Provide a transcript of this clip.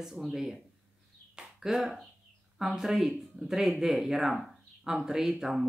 Unde e. Că am trăit, în 3D eram, am trăit, am